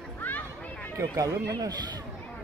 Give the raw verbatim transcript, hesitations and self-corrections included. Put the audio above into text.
Και ο καλούμενος.